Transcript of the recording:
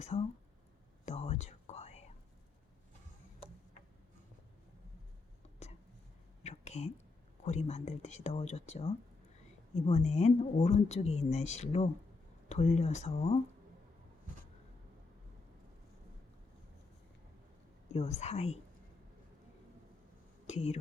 넣어줄 거예요. 자, 이렇게 고리 만들듯이 넣어줬죠. 이번엔 오른쪽에 있는 실로 돌려서 요 사이 뒤로.